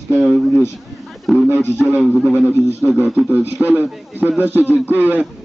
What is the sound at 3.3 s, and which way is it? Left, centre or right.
A man's voice, right.